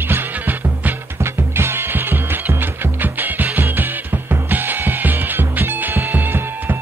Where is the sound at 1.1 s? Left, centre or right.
Right.